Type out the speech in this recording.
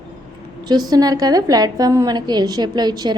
చూస్తున్నారు కదా, ప్లాట్ఫామ్ మనకి ఎల్ షేప్లో ఇచ్చారు.